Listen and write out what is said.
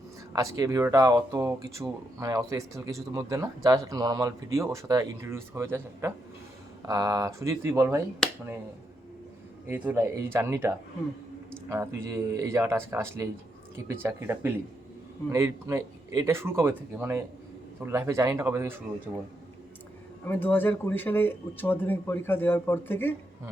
আজকে ভিডিওটা অত কিছু মানে অত স্পেশাল কিছুর মধ্যে না, জাস্ট একটা নর্মাল ভিডিও, ওর সাথে ইন্ট্রোডিউস হবে জাস্ট একটা। সুজিত তুই বল ভাই, মানে এই তো এই জার্নিটা, তুই যে এই জায়গাটা আজকে আসলি, কেপির চাকরিটা পেলি, মানে এটা শুরু কবে থেকে, মানে তোর লাইফের জার্নিটা কবে থেকে শুরু হয়েছে বল? আমি 2020 সালে উচ্চ মাধ্যমিক পরীক্ষা দেওয়ার পর থেকে।